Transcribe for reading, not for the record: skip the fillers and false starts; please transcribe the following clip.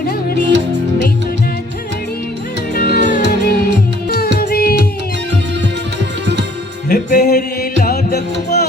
મેં તો નાથડી ઘડાવે આવે. હે પહેરી લાડકવા.